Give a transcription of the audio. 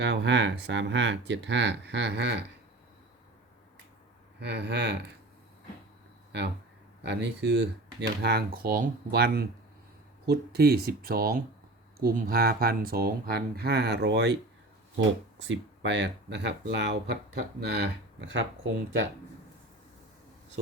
95 35 75 55 55เอาอันนี้คือแนวทางของวัน พุธที่ 12 กุมภาพันธ์ 2568 นะครับ ลาวพัฒนานะครับ คงจะ